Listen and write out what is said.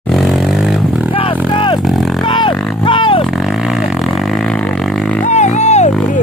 Gas, gas, gas, gas. Hey, hey.